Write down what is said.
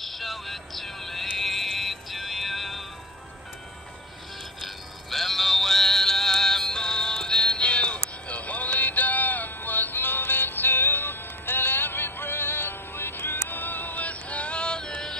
Show it to me, do you? Remember when I moved in you, the holy dark was moving too, and every breath we drew was hallelujah.